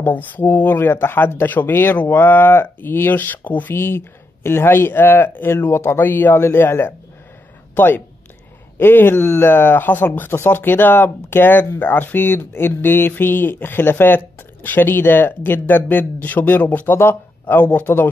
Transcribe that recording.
منصور يتحدى شوبير ويشكو في الهيئة الوطنية للإعلام. طيب إيه اللي حصل باختصار كده؟ كان عارفين ان في خلافات شديدة جدا بين شوبير ومرتضى، أو مرتضى.